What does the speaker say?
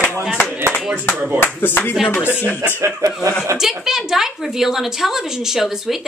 Abortion or abortion. The sleep number seat. Dick Van Dyke revealed on a television show this week.